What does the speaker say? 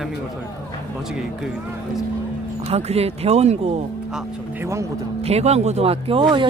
대한민국을 더 멋지게 이끌도록 하겠습니다. 아, 그래. 대원고. 아, 저 대광고등학교. 대광고등학교.